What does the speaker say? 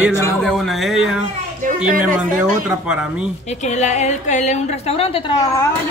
Le mandé una a ella y me mandé otra para mí. Es que él en un restaurante trabajaba.